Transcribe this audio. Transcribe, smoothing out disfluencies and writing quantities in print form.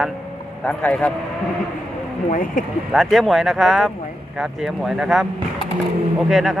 ร้านใครครับ หมวย ร้านเจ๊หมวยนะครับ เจ๊หมวย ครับเจ๊หมวยนะครับ โอเคนะครับ